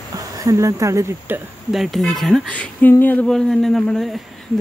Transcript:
എല്ലാം തളിരിട്ട് ഇതായിട്ടിരിക്കുകയാണ്. ഇനി അതുപോലെ തന്നെ നമ്മുടെ.